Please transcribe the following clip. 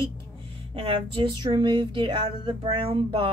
And I've just removed it out of the brown box.